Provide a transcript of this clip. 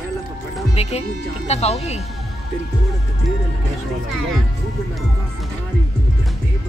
देखिए कितना खाओगी?